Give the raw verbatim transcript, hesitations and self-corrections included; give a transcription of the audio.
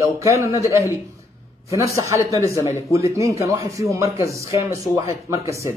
لو كان النادي الأهلي في نفس حاله نادي الزمالك والاثنين كان واحد فيهم مركز خامس وواحد مركز سادس.